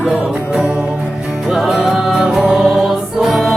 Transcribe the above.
Добром. Благослови.